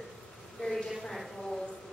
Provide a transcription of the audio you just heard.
Very different roles.